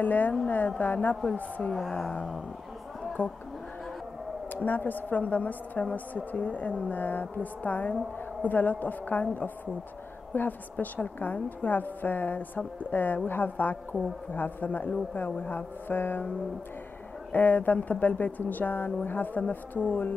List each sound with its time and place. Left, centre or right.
0.0 s a woman's voice: left
1.7 s speech: centre
3.2 s a woman's voice: left
4.5 s a woman's voice: left
10.3 s a woman's voice: left
17.3 s a woman's voice: left